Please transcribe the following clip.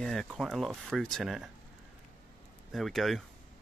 Yeah, quite a lot of fruit in it. There we go.